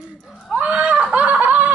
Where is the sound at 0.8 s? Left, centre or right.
Right.